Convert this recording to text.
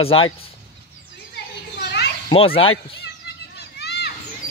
Mosaicos. Mosaicos.